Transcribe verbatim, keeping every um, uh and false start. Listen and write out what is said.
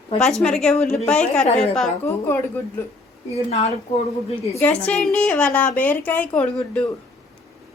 పచ్చిమిరపకాయ, ఉల్లిపాయ, కరివేపాకు, కోడిగుడ్లు. ఇవి నాలుగు కోడిగుడ్లు. గెస్ చేయండి, ఇవాళ బీరకాయ కోడిగుడ్డు.